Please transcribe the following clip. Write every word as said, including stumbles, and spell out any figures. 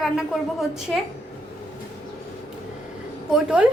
রান্না করব হচ্ছে পটল।